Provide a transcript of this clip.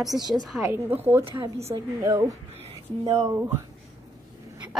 Is just hiding the whole time. He's like, no, no.